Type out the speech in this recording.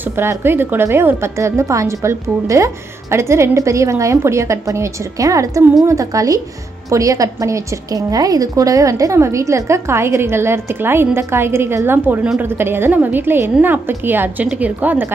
சூப்பராக இருக்கும். இது கூடவே ஒரு 10லேருந்து 15 பல் பூண்டு, அடுத்து 2 பெரிய வெங்காயம் பொடியாக கட் பண்ணி வச்சுருக்கேன். அடுத்து 3 தக்காளி பொடியாக கட் பண்ணி வச்சுருக்கேங்க. இது கூடவே வந்துட்டு நம்ம வீட்டில் இருக்க காய்கறிகள்லாம் எடுத்துக்கலாம். இந்த காய்கறிகள்லாம் போடணுன்றது கிடையாது. நம்ம வீட்டில் என்ன அப்போக்கி அர்ஜென்ட்டுக்கு இருக்கோ அந்த